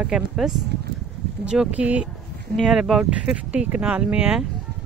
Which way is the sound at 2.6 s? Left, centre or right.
Centre.